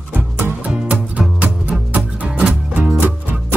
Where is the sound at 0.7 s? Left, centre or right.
Right.